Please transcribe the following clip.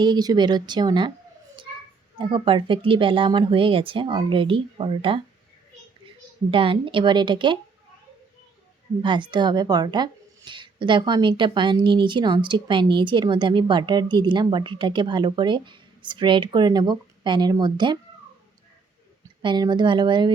কিছু বেরোচ্ছেও না। দেখো পারফেক্টলি বেলা আমার হয়ে গেছে অলরেডি, পরোটা ডান। এবার এটাকে ভাজতে হবে পরোটা। তো দেখো আমি একটা প্যান নিয়ে নিয়েছি, ননস্টিক প্যান নিয়েছি। এর মধ্যে আমি বাটার দিয়ে দিলাম। বাটারটাকে ভালো করে স্প্রেড করে নেব প্যানের মধ্যে। প্যানের মধ্যে ভালোভাবে।